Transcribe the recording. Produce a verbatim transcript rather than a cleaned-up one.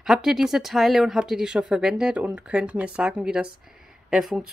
Habt ihr diese Teile und habt ihr die schon verwendet und könnt mir sagen, wie das äh, funktioniert?